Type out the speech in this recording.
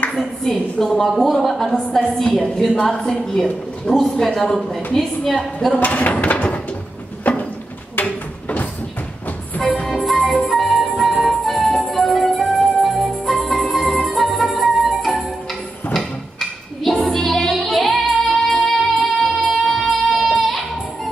37. Колмогорова Анастасия, 12 лет. Русская народная песня «Гармонист». Веселее!